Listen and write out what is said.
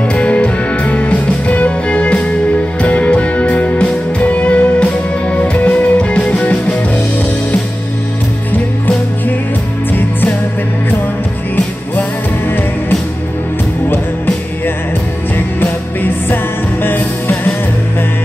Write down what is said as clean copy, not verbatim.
เพียงความคิดที่เธอเป็นคนคิดไว้ ว่าไม่อยากจะกลับไปสร้างมันมาใหม่